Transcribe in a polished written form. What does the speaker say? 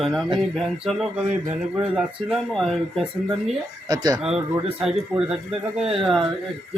আমি ভ্যান চালক, আমি ভ্যানে করে যাচ্ছিলাম প্যাসেঞ্জার নিয়ে। আচ্ছা। আর রোডের সাইডে পড়ে থাকতে দেখা যায় এক।